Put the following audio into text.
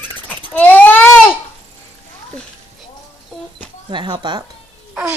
You want help up?